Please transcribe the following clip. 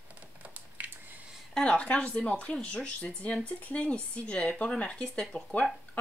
Alors, quand je vous ai montré le jeu, je vous ai dit, il y a une petite ligne ici que je n'avais pas remarqué c'était pourquoi.